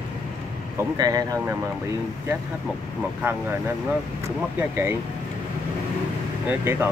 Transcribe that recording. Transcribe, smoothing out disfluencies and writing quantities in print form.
Cũng cây hai thân này mà bị chết hết một thân rồi nên nó cũng mất giá trị. Chỉ còn.